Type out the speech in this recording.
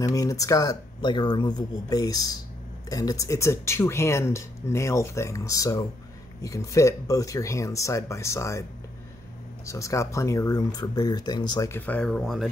I mean, it's got like a removable base, and it's a two-hand nail thing, so you can fit both your hands side by side. So it's got plenty of room for bigger things, like if I ever wanted.